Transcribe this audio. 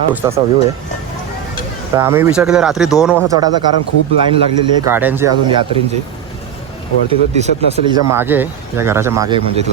मस्त असा व्ह्यू आहे. तर आम्ही विचार केला रात्री 2 वाजता चढायचा, कारण खूप लाईन लागलेली आहे गाड्यांची, अजून यात्रेंची. वरती तर दिसत नसेल, हिच्या मागे आहे, या घराच्या मागे म्हणजे.